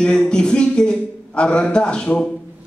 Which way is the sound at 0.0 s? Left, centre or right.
Centre.